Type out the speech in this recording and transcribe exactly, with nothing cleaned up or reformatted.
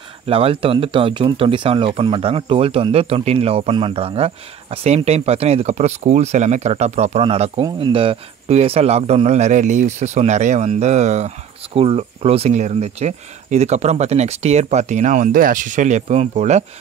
Eleventh வந்து June twenty செவனில் open பண்ணுறாங்க. டுவெல்த்து வந்து டுவெண்ட்டீனில் ஓப்பன் பண்ணுறாங்க. சேம் டைம் பார்த்தீங்கன்னா இதுக்கப்புறம் ஸ்கூல்ஸ் எல்லாமே கரெக்டாக ப்ராப்பராக நடக்கும். இந்த டூ இயர்ஸாக லாக்டவுனால் நிறைய லீவ்ஸு, ஸோ நிறைய வந்து ஸ்கூல் க்ளோசிங்கில் இருந்துச்சு. இதுக்கப்புறம் பார்த்தீங்கன்னா நெக்ஸ்ட் இயர் பார்த்தீங்கன்னா வந்து ஆஸ் யூஷுவல் எப்பவும் போல்.